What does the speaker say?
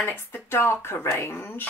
And it's the darker range.